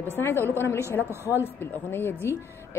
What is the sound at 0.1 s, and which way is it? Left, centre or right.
Speech, left.